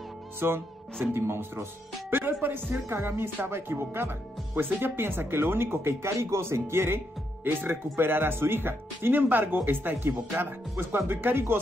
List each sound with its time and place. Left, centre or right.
0.4 s speech: right
6.1 s music: right
7.4 s speech: right